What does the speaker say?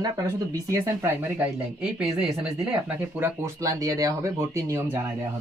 আপনারা শুধু BCS and primary guideline এই পেজে SMS দিলে আপনাকে পুরো কোর্স প্ল্যান দিয়ে দেওয়া হবে, ভর্তির নিয়ম জানাই দেওয়া হবে।